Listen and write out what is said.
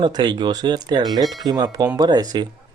થઈ ગયો છે. અત્યારે લેટ ફીમાં ફોર્મ ભરાય છે.